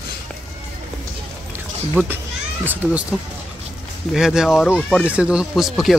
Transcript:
अद्भुत देख सकते हो दोस्तों, बेहद है। और ऊपर जैसे दोस्तों पुष्प की।